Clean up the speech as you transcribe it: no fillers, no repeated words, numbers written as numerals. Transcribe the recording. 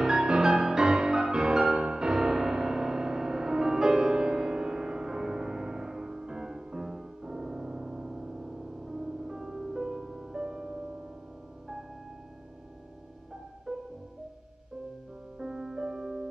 (no speech)